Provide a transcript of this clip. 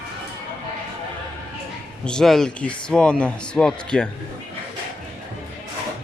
Żelki słone, słodkie.